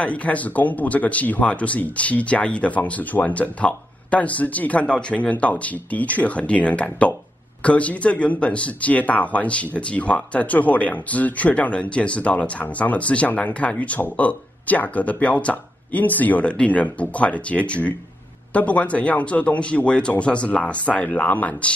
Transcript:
一开始公布这个企划就是以7加1的方式出完整套，但实际看到全员到齐，的确很令人感动。可惜这原本是皆大欢喜的计划，在最后两只却让人见识到了厂商的吃相难看与丑恶，价格的飙涨，因此有了令人不快的结局。但不管怎样，这东西我也总算是拉赛拉满。